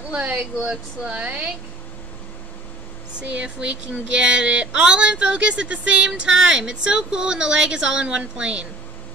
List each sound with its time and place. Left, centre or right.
0.1 s speech: right
0.6 s speech: centre
3.2 s speech: right